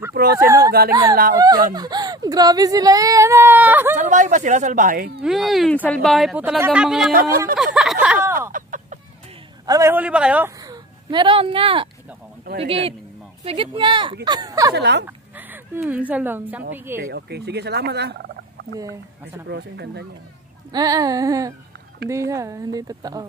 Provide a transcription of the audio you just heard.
Si Frozen, no? Galing ng laot yan. Grabe sila eh, ano? Salbahe ba sila? Salbahe? Salbahe po talaga mga yan. Ano, may huli ba kayo? Meron nga. Pigit. Pigit nga. Sige, isa lang? Isa lang. Isang pigit. Okay. Sige, salamat ah. Yeah. Ay, si Frozen, ganda niya. Eh, hindi ha, hindi totoo.